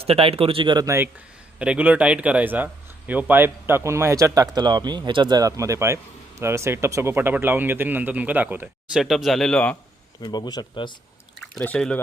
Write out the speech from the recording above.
जास्त टाईट करूची गरज नाही, एक रेग्युलर टाईट करायचा. ह्यो पाईप टाकून मग ह्याच्यात टाकतलो आम्ही, ह्याच्यात जाईल आतमध्ये पाईप. तर सेटअप सगळं पटापट लावून घेते आणि नंतर तुमका दाखवतोय. सेटअप झालेलो हा, तुम्ही बघू शकतास. प्रेशर.